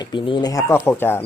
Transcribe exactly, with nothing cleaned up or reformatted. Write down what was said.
ปีนี้นะครับก็คงจะ